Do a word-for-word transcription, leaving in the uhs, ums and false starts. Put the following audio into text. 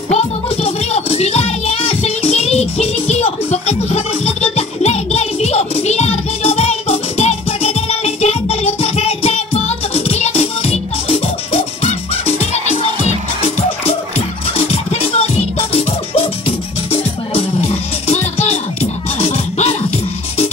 Como mucho frío, mi galla hace mi quiriquiriquío, porque tú sabes que yo te alegre y frío. Mira que yo vengo del parque de la leyenda, yo traje este mundo. Mira qué bonito, uh, uh, ah, ah, mira qué bonito, uh, uh, ah, ah, qué bonito, uh, uh. Para, para, para, para, para, para, para.